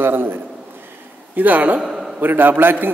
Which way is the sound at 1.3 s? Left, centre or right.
Right.